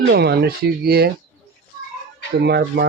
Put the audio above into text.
মানুষ গিয়ে তোমার মা।